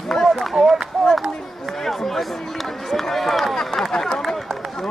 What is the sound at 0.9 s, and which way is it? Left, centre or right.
Run, centre.